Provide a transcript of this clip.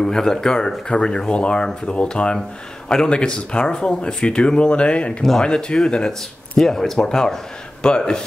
have that guard covering your whole arm for the whole time. I don't think it's as powerful. If you do Moulinet and combine the two, then it's, you know, it's more power. But if